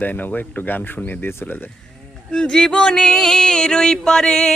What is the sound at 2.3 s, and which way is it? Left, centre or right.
Music, centre.